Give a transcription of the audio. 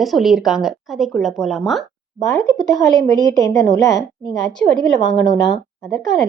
சொல்லியிருக்காங்க. கதைக்குள்ள போலாமா? பாரதி புத்தகாலயம் வெளியிட்ட இந்த நூலை நீங்கள் அச்சு வடிவில் வாங்கணும்னா அதற்கான